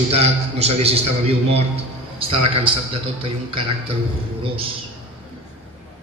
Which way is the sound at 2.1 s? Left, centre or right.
Centre.